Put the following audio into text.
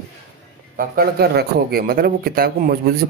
पकड़ कर रखोगे, मतलब वो किताब को मजबूती से।